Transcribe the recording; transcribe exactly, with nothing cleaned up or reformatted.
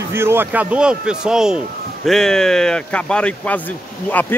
Virou a canoa, o pessoal é, acabaram aí quase apenas.